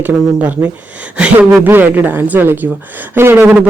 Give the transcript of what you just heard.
കളിക്കണമെന്നും പറഞ്ഞ് വിബിയായിട്ട് ഡാൻസ് കളിക്കുക. അതിനിടയിൽ.